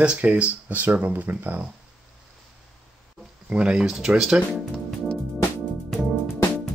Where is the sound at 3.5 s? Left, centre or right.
Centre.